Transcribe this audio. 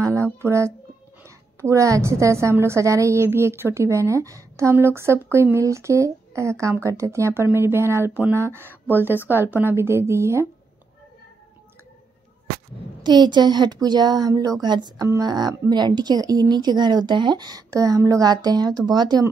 माला पूरा पूरा अच्छी तरह से हम लोग सजा रहे हैं। ये भी एक छोटी बहन है, तो हम लोग सब कोई मिल के काम करते थे। यहाँ पर मेरी बहन अल्पना बोलते उसको, अल्पना भी दे दी है। तो ये छठ पूजा हम लोग हर मेरे आंटी के इन्हीं के घर होता है, तो हम लोग आते हैं तो बहुत ही।